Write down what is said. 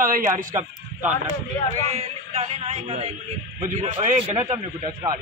यार इसका कान ना ओए गलत हमने गुड्डा चढ़ा।